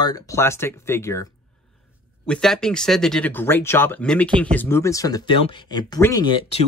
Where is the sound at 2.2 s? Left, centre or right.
Centre.